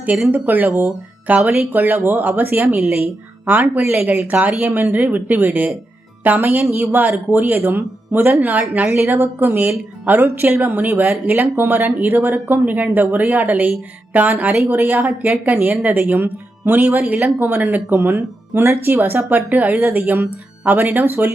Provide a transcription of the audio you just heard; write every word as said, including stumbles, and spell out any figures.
தெரிந்து கொள்ளவோ கவலை கொள்ளவோ அவசியம் இல்லை. ஆண் பிள்ளைகள் காரியமென்று விட்டுவிடு. தமையன் இவ்வாறு கூறியதும் முதல் நாள் நள்ளிரவுக்கு மேல் அருட்செல்வ முனிவர் இளங்குமரன் இருவருக்கும் நிகழ்ந்த உரையாடலை தான் அரைகுறையாக கேட்க நேர்ந்ததையும், முனிவர் இளங்குமரனுக்கு முன் உணர்ச்சி வசப்பட்டு அழுததையும் அவனிடம் சொல்லி.